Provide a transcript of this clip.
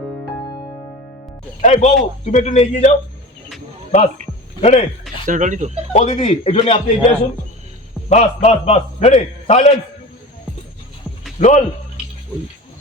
এই বউ, তুমি একটু নিয়ে এগিয়ে যাও। বাস, রেডি। ও দিদি, একটু নিয়ে আপনি এগিয়ে আসুন। বাস বাস বাস, ready, silence, role.